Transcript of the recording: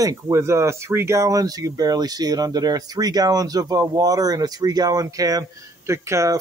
With 3 gallons, you can barely see it under there, 3 gallons of water in a 3-gallon can to